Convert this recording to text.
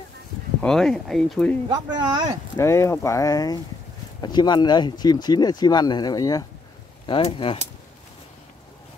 Ôi, anh chui. Góc đây này. Đây hoa quả này. Chim ăn đây, chim chín chim ăn này các bạn nhá. Đấy. Này.